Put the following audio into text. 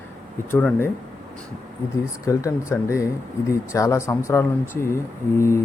ఇది చూడండి, ఇది స్కెల్టన్స్ అండి. ఇది చాలా సంవత్సరాల నుంచి ఈ.